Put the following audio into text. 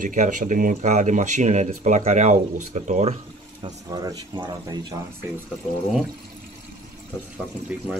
Chiar așa de mult ca de mașinile de spălat care au uscător. Ca să vă arăt și cum arată aici, asta e uscătorul. Ca să fac un pic mai